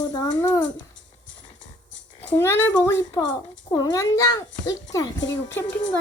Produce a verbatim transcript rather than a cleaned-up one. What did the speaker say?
나는 공연을 보고 싶어. 공연장 의자 그리고 캠핑.